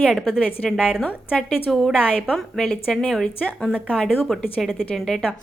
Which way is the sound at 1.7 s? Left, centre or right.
Centre.